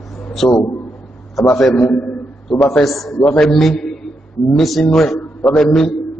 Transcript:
So a bá fẹ́ mú, tó bá fẹ́ mí sínú ẹ̀, bá fẹ́ mí.